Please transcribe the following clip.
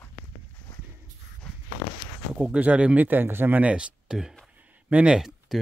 Joku kyseli, miten se menestyy. Menehtyy.